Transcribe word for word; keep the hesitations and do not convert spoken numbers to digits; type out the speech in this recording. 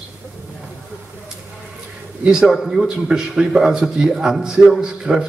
Isaac Newton beschrieb also die Anziehungskräfte.